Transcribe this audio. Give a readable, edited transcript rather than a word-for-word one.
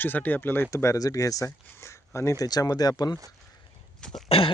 साठी आपल्याला इथं बॅरेजेट घ्यायचं आहे आणि त्याच्यामध्ये आपण.